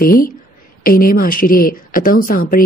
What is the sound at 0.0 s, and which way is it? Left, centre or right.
Speech, left.